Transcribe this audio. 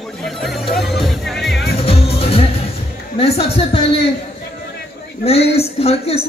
मैं सबसे पहले मैं इस घर के।